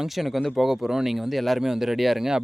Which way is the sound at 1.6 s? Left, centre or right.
Centre.